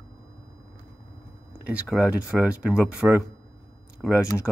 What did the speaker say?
It's corroded through, it's been rubbed through. Corrosion's